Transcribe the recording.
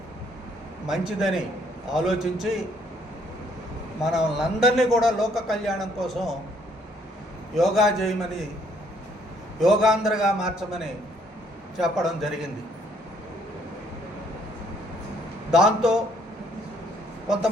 మంచిదని ఆలోచించి మనల్ని కూడా లోక కళ్యాణం కోసం యోగా చేయమని, యోగాంధ్రగా మార్చమని చెప్పడం జరిగింది. దాంతో కొంత.